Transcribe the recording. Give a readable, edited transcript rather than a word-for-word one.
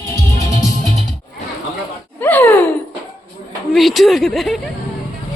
Mithu.